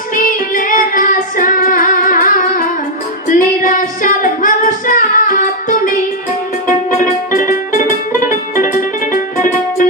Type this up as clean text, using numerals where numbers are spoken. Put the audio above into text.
মুশকিলের আশা, নিরাশার ভরসা তুমি।